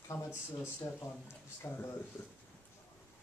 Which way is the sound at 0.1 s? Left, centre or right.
Left.